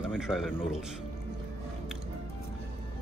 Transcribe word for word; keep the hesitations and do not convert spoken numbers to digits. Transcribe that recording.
Let me try the noodles.